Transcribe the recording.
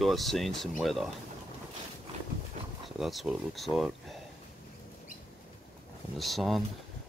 Guys, seen some weather. So that's what it looks like from the sun.